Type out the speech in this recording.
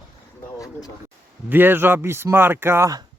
Wieża Bismarcka.